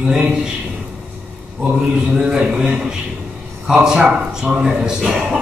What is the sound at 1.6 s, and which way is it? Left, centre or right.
A man's voice, centre.